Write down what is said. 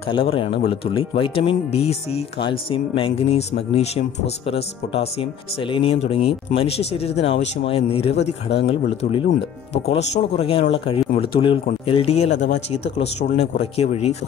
കലവറയാണ് വെളുത്തുള്ളി. Vitamin B, C, calcium, manganese, magnesium, phosphorus, potassium, selenium തുടങ്ങി മനുഷ്യ ശരീരത്തിന് ആവശ്യമായ നിരവധി ഘടകങ്ങൾ വെളുത്തുള്ളിയിലുണ്ട്. അപ്പോൾ കൊളസ്ട്രോൾ കുറയ്ക്കാനുള്ള കഴിവ് വെളുത്തുള്ളികൾ കൊണ്ട് LDL അഥവാ ചീത്ത കൊളസ്ട്രോളിനെ കുറയ്ക്കുക വഴി.